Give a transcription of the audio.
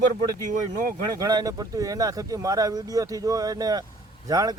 ખબર પડતી હોય, નો ઘણાને પડતી હોય, એના થકી મારા વિડીયોથી જો એને જાણ.